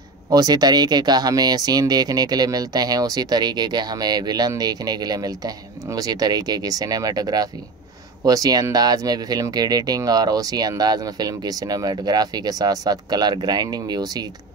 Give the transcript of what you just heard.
उसी तरीके का हमें सीन देखने के लिए मिलते हैं, उसी तरीके के हमें विलन देखने के लिए मिलते हैं, उसी तरीके की सिनेमेटोग्राफी, उसी अंदाज में भी फिल्म की एडिटिंग और उसी अंदाज में फिल्म की सिनेमेटोग्राफी के साथ साथ कलर ग्राइंडिंग भी उसी।